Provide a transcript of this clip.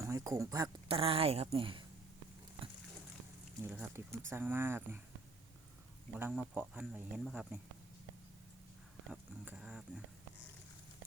หอยโข่งภาคใต้ครับนี่ นี่แหละครับที่ผมสั่งมาครับนี่ กำลังมาเพาะพันธุ์ไว้เห็นไหมครับนี่ ครับครับนะ